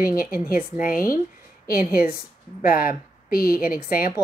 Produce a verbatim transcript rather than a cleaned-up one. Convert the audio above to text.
It in his name, in his, uh, be an example.